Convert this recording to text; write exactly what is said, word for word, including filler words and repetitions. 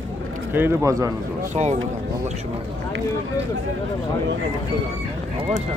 Xeyirli bazarınız olsun. Sağ olun, Allah kömək olsun.